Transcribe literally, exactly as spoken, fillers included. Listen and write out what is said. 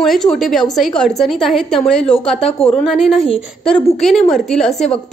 छोटे व्यावसायिक अडचणीत आहेत, त्यामुळे लोक आता कोरोनाने नाही तर भुकेने मरतील असे वक्तव्य.